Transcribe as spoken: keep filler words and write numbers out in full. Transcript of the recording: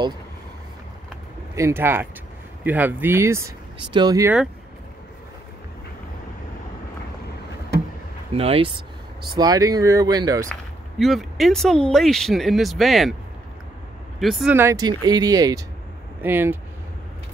Intact. You have these still here. Nice sliding rear windows. You have insulation in this van. This is a nineteen eighty-eight, and